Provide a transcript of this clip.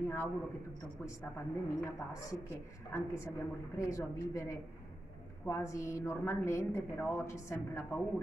Mi auguro che tutta questa pandemia passi, che anche se abbiamo ripreso a vivere quasi normalmente, però c'è sempre la paura.